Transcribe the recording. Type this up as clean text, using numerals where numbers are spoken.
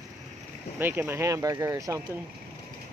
Make him a hamburger or something.